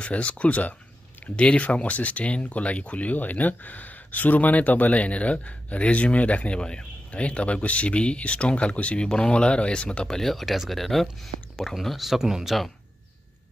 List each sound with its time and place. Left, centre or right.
0.0 s speech: left
10.0 s speech: centre